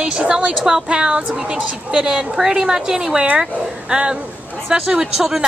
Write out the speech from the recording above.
She's only 12 pounds. We think she'd fit in pretty much anywhere, especially with children.